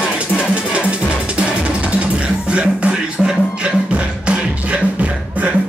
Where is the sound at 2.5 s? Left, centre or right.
Right.